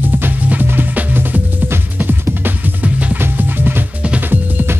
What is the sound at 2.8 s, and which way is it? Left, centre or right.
Music, right.